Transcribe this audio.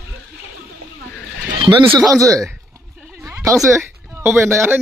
ओमफ्राय नोंसोर थांसै थांसै अबे नाया।